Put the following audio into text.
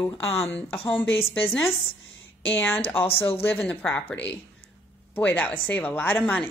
A home-based business and also live in the property. Boy, that would save a lot of money.